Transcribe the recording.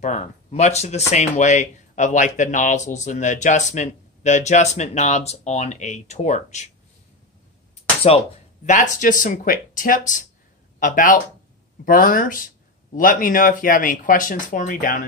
Berm, much of the same way of like the nozzles and the adjustment knobs on a torch. So that's just some quick tips about burners. Let me know if you have any questions for me down in